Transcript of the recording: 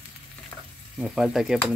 Me falta aquí aprender.